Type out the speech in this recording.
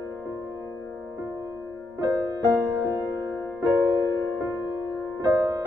(no speech)